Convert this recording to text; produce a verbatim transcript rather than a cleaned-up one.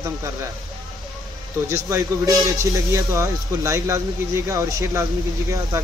ख़त्म कर रहा है। तो जिस भाई को वीडियो मेरी अच्छी लगी है तो इसको लाइक लाजमी कीजिएगा और शेयर लाजमी कीजिएगा ताकि।